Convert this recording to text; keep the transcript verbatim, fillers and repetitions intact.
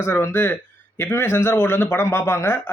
Sir வந்து எப்பயுமே sensor போர்டில் வந்து படம் பார்ப்பாங்க.